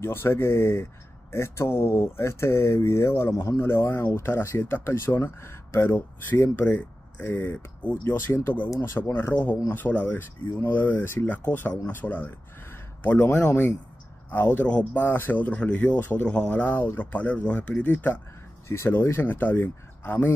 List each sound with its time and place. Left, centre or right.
0.0 s speech: left
9.3 s speech: left
18.7 s speech: left